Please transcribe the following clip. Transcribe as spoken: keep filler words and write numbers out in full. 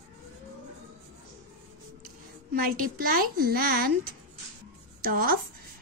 Multiply length of.